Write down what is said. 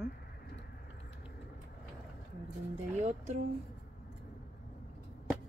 A ver dónde hay otro.